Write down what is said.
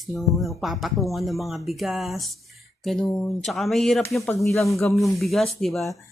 No, nagpapatungan ng mga bigas, ganun. Tsaka mahirap yung pag nilanggam yung bigas, di ba?